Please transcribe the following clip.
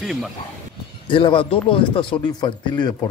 El abandono de esta zona infantil y deportiva.